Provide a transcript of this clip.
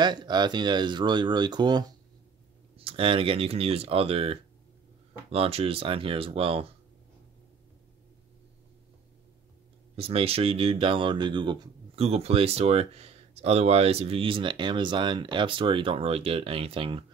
I think that is really, really cool. And again, you can use other launchers on here as well. Just make sure you do download the Google Play Store. Otherwise, if you're using the Amazon App Store, you don't really get anything.